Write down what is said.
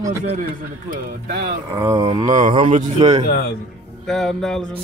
How much that is in the club? 1,000. I don't know. How much you say? $1,000.